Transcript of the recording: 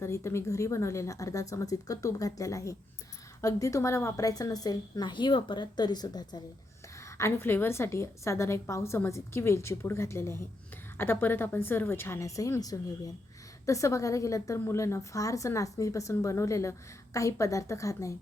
तर इथं मी घरी बनवलेलं अर्धा चमच इतकं तूप घातलेलं आहे. अगदी तुम्हाला वापरायचं नसेल, नाही वापरत तरीसुद्धा चालेल. आणि फ्लेवरसाठी साधारण एक पाव चमच इतकी वेलची पूड घातलेली आहे. आता परत आपण सर्व छान असंही मिसळून घेऊया. तसं बघायला गेलं तर मुलांना फारसं नाचणीपासून बनवलेलं काही पदार्थ खात नाही.